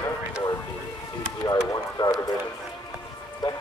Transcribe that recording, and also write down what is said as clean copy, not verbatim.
For the UCI 1-star division.